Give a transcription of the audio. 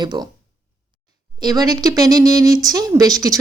নেব। এবার একটি প্যানে নিয়ে নিচ্ছি বেশ কিছু।